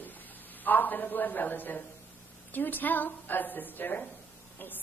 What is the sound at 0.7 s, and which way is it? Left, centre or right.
A woman's voice, left.